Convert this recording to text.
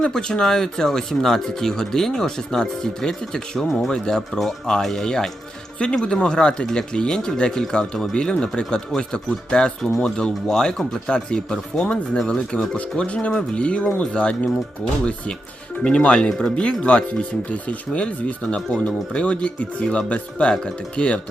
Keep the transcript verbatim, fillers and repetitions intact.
Починаються о сімнадцятій годині, о шістнадцятій тридцять, якщо мова йде про I I I. Сьогодні будемо грати для клієнтів декілька автомобілів, наприклад, ось таку Tesla Model Y комплектації Performance з невеликими пошкодженнями в лівому задньому колесі. Мінімальний пробіг двадцять вісім тисяч миль, звісно, на повному приводі і ціла безпека. Такий